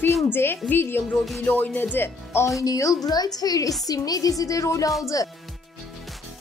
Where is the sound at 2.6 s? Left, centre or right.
Left.